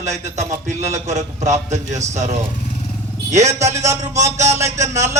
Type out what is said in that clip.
అయితే తమ పిల్లల కొరకు ప్రార్థన చేస్తారో, ఏ తల్లిదండ్రులు మోకాళ్ళు అయితే నల్ల.